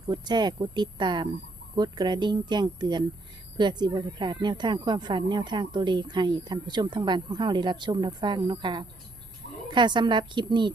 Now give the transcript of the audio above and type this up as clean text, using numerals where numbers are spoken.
กดแชร์ กดติดตาม กดกระดิ่งแจ้งเตือน เพื่อสิบ่พลาดแนวทางความฝัน แนวทางตัวเลขให้ท่านผู้ชมทางบ้านของเฮาได้รับชมรับฟังเนาะค่ะ ค่ะ สำหรับคลิปนี้